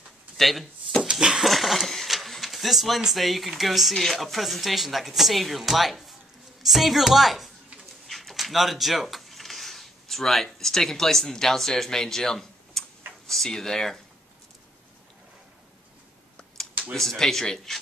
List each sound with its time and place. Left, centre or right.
0.4 s speech: centre
16.9 s speech: centre